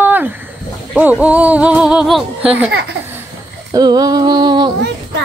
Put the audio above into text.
Ô ô vô vô vô vô. Ừ vô vô vô.